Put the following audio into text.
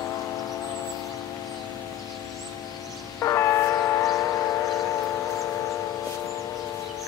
(no speech)